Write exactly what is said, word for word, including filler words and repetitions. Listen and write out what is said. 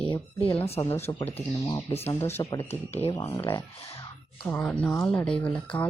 எப்படியெல்லாம் சந்தோஷப்படுத்திக்கணுமோ அப்படி சந்தோஷப்படுத்திக்கிட்டே வாங்களேன். கா நாளடைவில் கால.